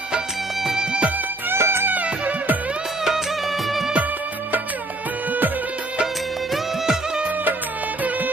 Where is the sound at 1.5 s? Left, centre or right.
Right.